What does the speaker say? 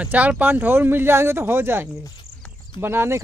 4-5 और मिल जाएंगे तो हो जाएंगे बनाने।